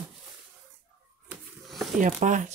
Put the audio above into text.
E a parte.